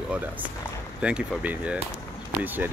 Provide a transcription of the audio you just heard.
Others. Thank you for being here. Please share.